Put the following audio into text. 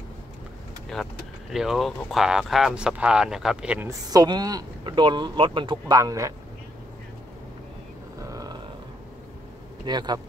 นะครับเลี้ยวขวาข้ามสะพานนะครับ เห็นซุ้มโดนรถบรรทุกบังนะ เนี่ยครับ